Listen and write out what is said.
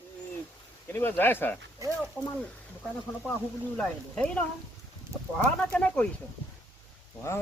কেনিবা যায় ছাৰ? এই অকণমান দোকান এখনৰ পৰা আহোঁ বুলি ওলাই আহিলোঁ। হেৰি নহয়, পঢ়া শুনা কেনে কৰিছ? পঢ়া।